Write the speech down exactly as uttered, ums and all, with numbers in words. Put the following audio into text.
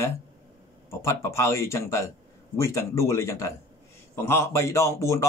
ប្រផិតប្រភើយអីចឹងទៅ វិសទាំងដួលអីចឹងទៅ បង្ហោះបីដងបួនដង។